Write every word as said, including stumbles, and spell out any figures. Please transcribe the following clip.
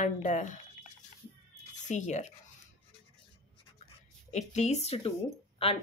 And uh, see here, at least two and.